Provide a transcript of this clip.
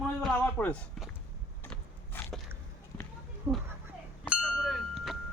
আবার পড়েছে।